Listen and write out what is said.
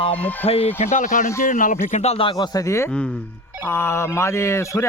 30 క్వింటాల కాడ నుంచి 40 క్వింటాల దాకా వస్తుంది. మాది సూర్య.